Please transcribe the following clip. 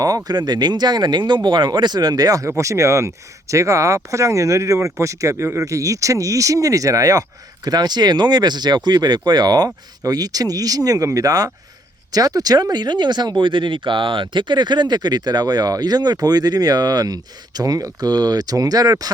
그런데 냉장이나 냉동 보관하면 오래 쓰는데요. 여기 보시면 제가 포장 연월일을 보실게요. 이렇게 2020년이잖아요. 그 당시에 농협에서 제가 구입을 했고요. 2020년 겁니다. 제가 또 지난번에 이런 영상 보여드리니까 댓글에 그런 댓글이 있더라고요. 이런 걸 보여드리면 종자를